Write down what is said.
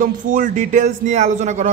Full details নিয়ে আলোচনা করা।